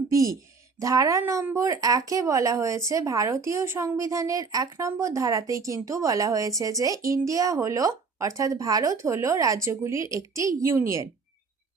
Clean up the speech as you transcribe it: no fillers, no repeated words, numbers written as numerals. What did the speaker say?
B, ধারা নম্বর 1-এ বলা হয়েছে, ভারতীয় সংবিধানের 1 নম্বর ধারাতেই কিন্তু বলা হয়েছে যে ইন্ডিয়া হলো, অর্থাৎ ভারত হলো রাজ্যগুলির একটি ইউনিয়ন।